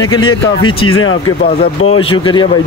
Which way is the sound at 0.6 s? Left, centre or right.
Centre.